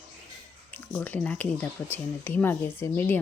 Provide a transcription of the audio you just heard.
ગોટલી નાખી દીધા પછી એને ધીમા ગેસે મીડિયમ.